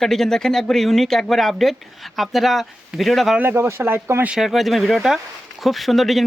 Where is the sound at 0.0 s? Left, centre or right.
Centre.